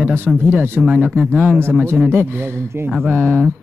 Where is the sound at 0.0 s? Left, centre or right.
Right.